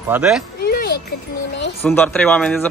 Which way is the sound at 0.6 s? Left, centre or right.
Left.